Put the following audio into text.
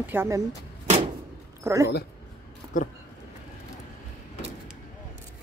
Thiam em? Ka rawh le. Ka rawh.